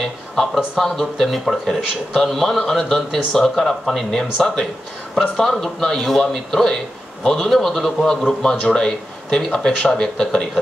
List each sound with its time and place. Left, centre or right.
0.7 s speech: centre